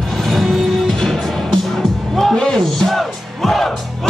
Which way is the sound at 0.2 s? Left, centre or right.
Centre.